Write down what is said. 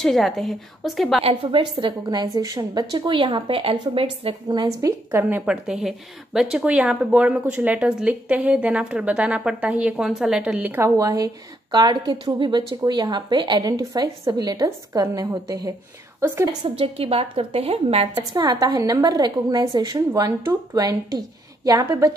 जाते हैं। उसके बाद अल्फ़ाबेट्स रिकॉग्नाइजेशन, बच्चे को यहाँ पे अल्फ़ाबेट्स रिकॉग्नाइज भी करने पड़ते हैं। बच्चे को यहाँ पे बोर्ड में कुछ लेटर्स लिखते हैं, then after बताना पड़ता है ये कौन सा लेटर लिखा हुआ है। कार्ड के थ्रू भी बच्चे को यहाँ पे आइडेंटिफाई सभी लेटर्स करने होते हैं। उसके बाद सब्जेक्ट की बात करते हैं, मैथ्स में आता है number recognition 1 to 20। यहाँ पे बच्चे